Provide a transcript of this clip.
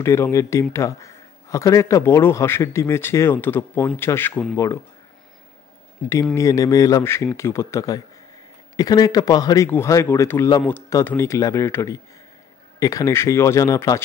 রঙের ডিমটা আকারে একটা বড় হাঁসের ডিমের চেয়ে অন্তত 50 গুণ বড়। ডিম নিয়ে নেমে এলাম সিনকি উপত্যকায়। এখানে একটা পাহাড়ি গুহায় গড়ে তুললাম অত্যাধুনিক ল্যাবরেটরি। এখানে সেই অজানা প্রাচীন।